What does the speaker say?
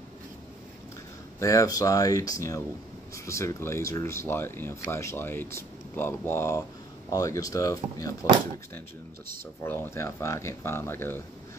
They have sights, you know, specific lasers, light, you know, flashlights, blah blah blah, all that good stuff. You know, +2 extensions. That's so far the only thing I find. I can't find like a